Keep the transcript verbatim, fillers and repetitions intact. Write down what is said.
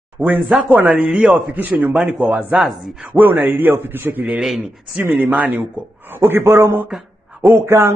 Wenzako wanalilia wafikishwe nyumbani kwa wazazi, we unalilia ufikishwe kileleni, si milimani huko. Ukiporomoka uka.